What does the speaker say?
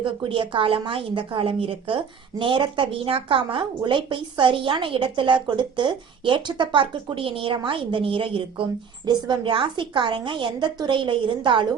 இருக்கக்கூடிய காலமா இந்த காலம் இருக்கு. நேரத்தை வீணாக்காம உழைப்பை சரியான இடத்துல கொடுத்து ஏற்றத்தை பார்க்கக்கூடிய நேரமா இந்த நேரம் இருக்கும். ரிஷபம் ராசிக்காரங்க எந்த துறையில இருந்தாலும்.